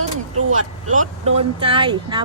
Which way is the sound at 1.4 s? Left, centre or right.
Centre.